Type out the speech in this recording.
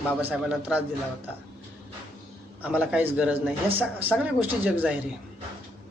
बाबासाहेबांना त्रास दिला होता, आम्हाला काहीच गरज नाही, ह्या सगळ्या गोष्टी जगजाहीर आहे.